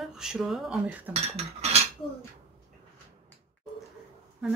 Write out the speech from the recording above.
Хушрӯ омехта мекунем.